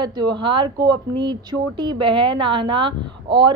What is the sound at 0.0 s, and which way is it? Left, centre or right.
Speech, centre.